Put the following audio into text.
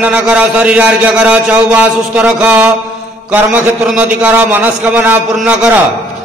କର, ଶରୀରାର୍ଘ୍ୟ କର, ଚୌବା ସୁସ୍ଥ ରଖ, କର୍ମକ୍ଷେତ୍ର ଉନ୍ନତି କର, ମନସ୍କାମନା ପୂର୍ଣ୍ଣ କର।